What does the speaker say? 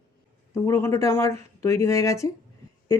তো মুড়ো ঘন্টটা আমার তৈরি হয়ে গেছে। এর।